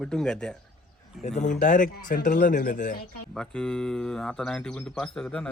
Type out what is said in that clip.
मिटून घ्या त्या, नाही तर मग डायरेक्ट सेंटरला नेऊन येते. बाकी आता 90 बिंटी पाच का ना.